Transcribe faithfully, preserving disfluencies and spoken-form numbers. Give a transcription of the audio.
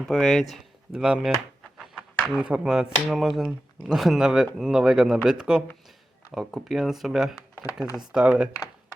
Powiedzieć dla mnie informacji, no może no, nowe, nowego nabytku. O, kupiłem sobie takie zestawy.